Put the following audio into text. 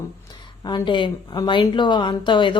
అంటే మైండ్లో అంత ఏదో.